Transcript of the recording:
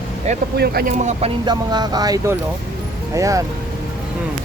Ito po yung kanyang mga paninda, mga ka-idol, oh. Ayan.